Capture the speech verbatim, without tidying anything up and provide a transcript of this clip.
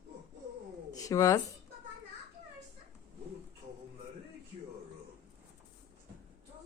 Şivas. Bu tohumları ekiyorum.